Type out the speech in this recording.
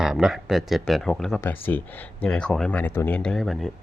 3 นะ 87 86 แล้วก็ 84 ยังไงขอให้มาในตัวนี้เด้อแบบนี้